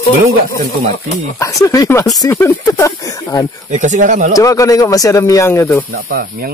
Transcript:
Belum nggak tentu mati. Asli masih mentah. Kasih garam lo. Coba kau nengok masih ada miang itu. Enggak apa, miang.